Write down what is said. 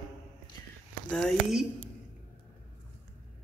Daí.